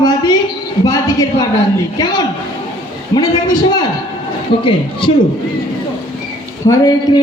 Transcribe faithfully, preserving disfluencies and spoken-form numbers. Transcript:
বাঁ দিক, বাঁ দিকের পা ডান দিক। কেমন মনে থাকবে সবার? ওকে, শুরু। হরে।